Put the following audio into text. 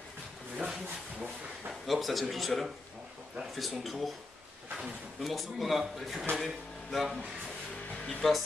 Hop, ça tient tout seul. On fait son tour. Le morceau qu'on a récupéré, là, il passe.